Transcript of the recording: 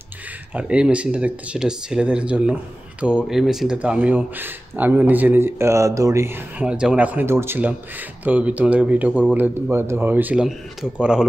আর এই মেশিনটা দেখতে সেটা ছেলেদের জন্য। তো এই মেশিনটাতে আমিও নিজে নিজে দৌড়ি, যেমন এখনই দৌড়ছিলাম, তো তোমাদেরকে ভিডিও করবো বলে ভাবেছিলাম, তো করা হলো।